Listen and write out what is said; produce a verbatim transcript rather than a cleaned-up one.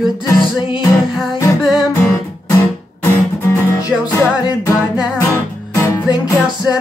Good to see you, how you been? Show started by now. Think I said.